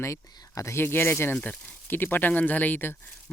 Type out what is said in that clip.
नाहीत. आता हे गेल्याच्या नंतर किती पटांगण झालं इथं.